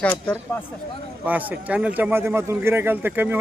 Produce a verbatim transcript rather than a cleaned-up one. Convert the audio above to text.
शहात्तर पासष्ट. चॅनलच्या माध्यमातून गिरायकाला तर कमी.